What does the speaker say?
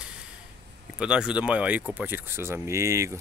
E para dar uma ajuda maior aí, compartilhe com seus amigos.